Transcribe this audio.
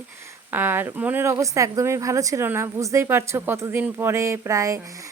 আর মনের অবস্থা একদমই ভালো ছিল না, বুঝতেই পারছো কতদিন পরে প্রায়।